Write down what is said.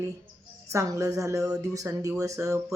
चांगलं झालं दिवसेंदिवस.